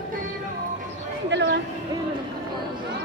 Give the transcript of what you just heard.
Dalawa.